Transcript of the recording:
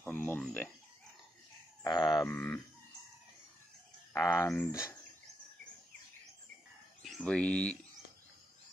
On Monday. And we